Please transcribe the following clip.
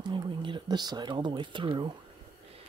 Maybe we can get it this side all the way through.